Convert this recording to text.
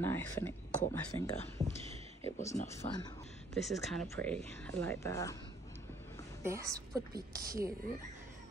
Knife and it caught my finger. It was not fun. This is kind of pretty. I like that. This would be cute.